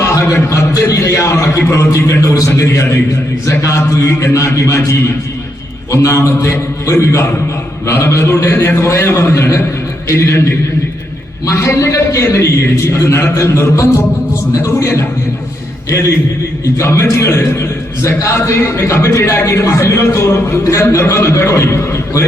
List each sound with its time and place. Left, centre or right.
0.0 s a man's voice: left
11.4 s a man's voice: left
16.8 s a man's voice: left